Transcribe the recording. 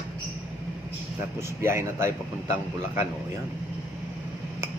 Tapos biyahe na tayo papuntang Bulacan. O, yan.